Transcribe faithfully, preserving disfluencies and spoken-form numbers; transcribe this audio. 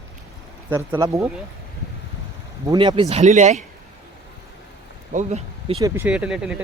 तर चला बघू, बोनी आपली झालेली आहे. बघू, पिशवी पिशवी, Airtel Airtel Airtel.